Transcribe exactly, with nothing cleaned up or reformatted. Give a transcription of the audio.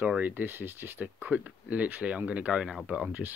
Sorry, this is just a quick, literally I'm gonna go now, but I'm just